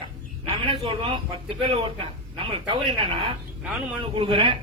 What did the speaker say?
நாம என்ன சொல்றோம், 10 பேர்ல ஒருத்தன். நம்மளுக்கு தவறு என்னன்னா, நானும் மனு கொடுக்குறேன்.